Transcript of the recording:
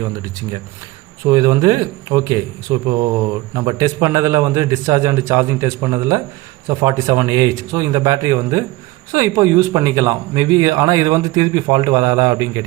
வந்துடுச்சுங்க. So இது வந்து okay. So இப்போது நம்ம டெஸ்ட் பண்ணதில் வந்து discharge and charging test பண்ணதில் so 47 AH. So இந்த பேட்டரியை வந்து ஸோ இப்போ யூஸ் பண்ணிக்கலாம் மேபி. ஆனால் இது வந்து திருப்பி ஃபால்ட் வராதா அப்படின்னு.